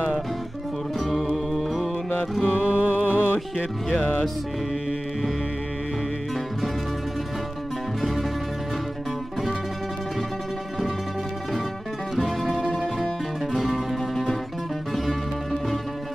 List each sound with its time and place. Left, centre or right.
0.9 s music: centre
2.5 s music: right
8.0 s music: centre
12.2 s music: centre